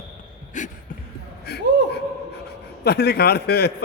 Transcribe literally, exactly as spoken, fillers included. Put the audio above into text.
빨리 가래.